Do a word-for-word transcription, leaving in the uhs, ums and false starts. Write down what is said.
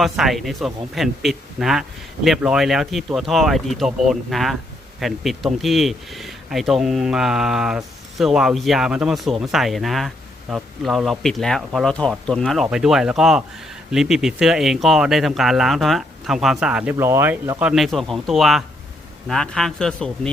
ใส่ในส่วนของแผ่นปิดนะฮะเรียบร้อยแล้วที่ตัวท่อ ไอ ดี ตัวบนนะฮะแผ่นปิดตรงที่ ไอตรง เสื้อวาล์ว อี อาร์ มันต้องมาสวมใส่นะฮะเราเราเราปิดแล้วพอเราถอดตัวนั้นออกไปด้วย แล้วก็ลิ้นปิดปิดเสื้อเองก็ได้ทำการล้างทำความสะอาดเรียบร้อย แล้วก็ในส่วนของตัว นะข้างเสื้อสูบนี้